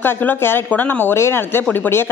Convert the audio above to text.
3/4 kilo carrot கூட நம்ம ஒரே நேரத்தில் பொடி பொடியாக.